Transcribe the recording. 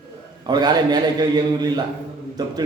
ಅವಳಿಗಾಲೇ ಮೇಲೆ ಕೆಳಗೆ ಏನೂ ಇರಲಿಲ್ಲ. ತಪ್ಪು.